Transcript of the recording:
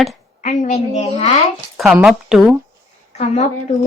And when they had come up to come up to.